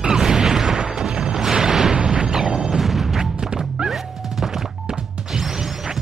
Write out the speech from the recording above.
(no speech)